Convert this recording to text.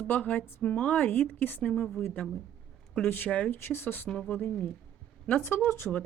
Багатьма рідкісними видами, включаючи сосну Волині. Насолоджуватися.